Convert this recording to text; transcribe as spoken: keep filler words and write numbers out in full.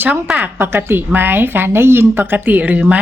ช่องปากปกติไหม การได้ยินปกติหรือไม่